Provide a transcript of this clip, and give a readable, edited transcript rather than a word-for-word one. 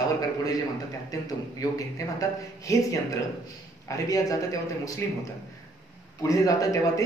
सावरकर पुढे जे म्हणतात ते अत्यंत योग्य आहे. ते म्हणतात हेच यंत्र अरेबियात जातं तेव्हा ते मुस्लिम होतं, पुढे जातं तेव्हा ते.